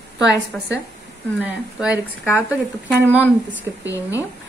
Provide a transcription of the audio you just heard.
Το έσπασε. Ναι, το έριξε κάτω γιατί το πιάνει μόνο της και πίνει.